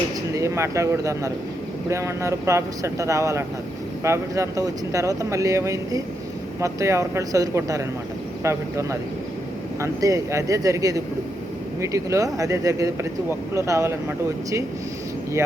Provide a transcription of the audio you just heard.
వచ్చింది, ఏం మాట్లాడకూడదు అన్నారు. ఇప్పుడు ఏమన్నారు, ప్రాఫిట్స్ అంతా రావాలంటున్నారు. ప్రాఫిట్స్ అంతా వచ్చిన తర్వాత మళ్ళీ ఏమైంది, మొత్తం ఎవరికాళ్ళు చదువుకుంటారనమాట ప్రాఫిట్ ఉన్నది. అంతే, అదే జరిగేది ఇప్పుడు మీటింగ్లో అదే జరిగేది. ప్రతి ఒక్కరు రావాలన్నమాట. వచ్చి.